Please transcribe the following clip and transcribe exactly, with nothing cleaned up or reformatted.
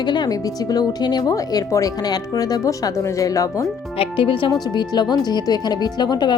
গেলে আমি বিচিগুলো উঠিয়ে নেব। এরপর এখানে অ্যাড করে দেবো স্বাদ অনুযায়ী লবণ, এক টেবিল চামচ বিট লবণ। যেহেতু এখানে বিট লবণটা।